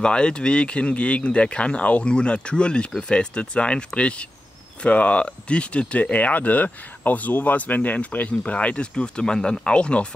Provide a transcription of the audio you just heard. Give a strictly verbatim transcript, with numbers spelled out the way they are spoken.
Waldweg hingegen, der kann auch nur natürlich befestet sein, sprich verdichtete Erde. Auf sowas, wenn der entsprechend breit ist, dürfte man dann auch noch